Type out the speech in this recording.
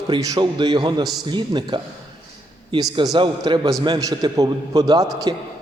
Прийшов до його наслідника і сказав, треба зменшити податки.